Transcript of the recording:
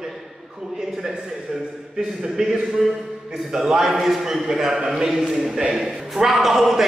Called Internet Citizens. This is the biggest group, this is the liveliest group. We're going to have an amazing day. Throughout the whole day,